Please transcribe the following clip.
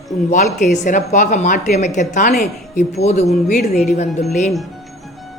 உன் வாழ்க்கையை சிறப்பாக மாற்றியமைக்கத்தானே இப்போது உன் வீடு தேடி வந்துள்ளேன்.